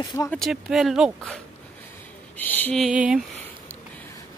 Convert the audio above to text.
Face pe loc. Și